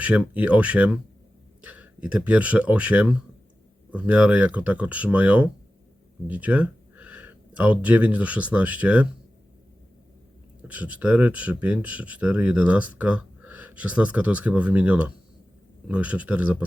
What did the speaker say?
8 i 8. I te pierwsze 8 w miarę jako tako trzymają. Widzicie? A od 9 do 16 3, 4, 3, 5, 3, 4, 11, 16 to jest chyba wymieniona. No jeszcze 4 zapasowe.